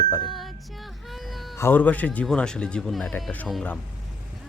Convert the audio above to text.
পারে। হাওরবাসীর জীবন আসলে জীবন না, এটা একটা সংগ্রাম।